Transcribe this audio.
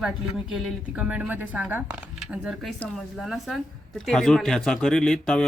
वाटली मी केलेली ती कमेंटमध्ये सांगा आणि जर काही समजलं नसेल तर ते बी हा जो ठ्याचा करेल तव्या.